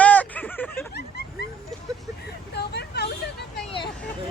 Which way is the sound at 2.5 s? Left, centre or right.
Left.